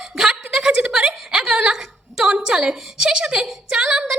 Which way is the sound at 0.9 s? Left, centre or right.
Centre.